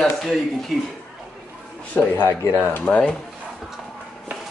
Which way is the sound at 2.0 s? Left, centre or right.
Left.